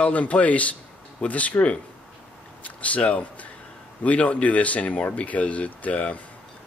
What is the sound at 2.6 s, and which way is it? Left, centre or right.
Speech, left.